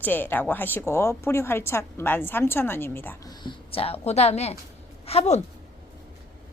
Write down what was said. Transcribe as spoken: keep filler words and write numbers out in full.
라고 하시고 뿌리 활착 만 삼천 원입니다. 자, 그 다음에 화분.